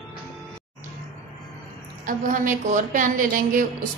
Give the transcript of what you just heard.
अब हम एक और पैन ले लेंगे, उस।